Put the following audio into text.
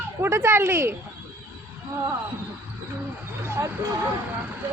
कुठं चालली?